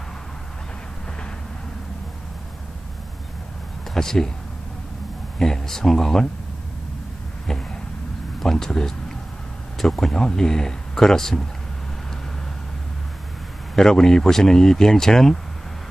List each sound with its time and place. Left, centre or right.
3.9 s speech: centre
5.4 s speech: centre
8.4 s speech: centre
13.7 s speech: centre